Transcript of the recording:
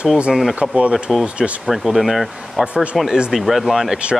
Tools and then a couple other tools just sprinkled in there. Our first one is the Redline Xtract.